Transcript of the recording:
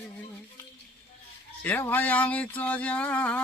এ ভাই আমি তো।